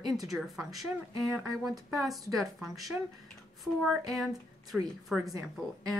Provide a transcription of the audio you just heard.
Integer function, and I want to pass to that function 4 and 3, for example.